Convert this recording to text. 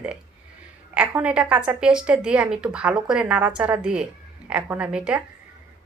দেয়। এখন এটা কাঁচা পেঁয়াজটা দিয়ে আমি একটু ভালো করে নাড়াচাড়া দিয়ে এখন আমি এটা